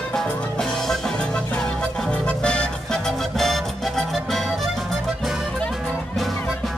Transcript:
(no speech)